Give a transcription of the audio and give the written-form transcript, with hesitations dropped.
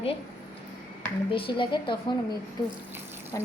মানে বেশি লাগে তখন আমি একটু পানি।